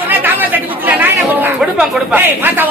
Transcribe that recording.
தாமா தட்டி குடுத்துல நான் என்ன கொடுப்பேன்? கொடுப்பான் கொடுப்பான். ஏய் மாத்தா.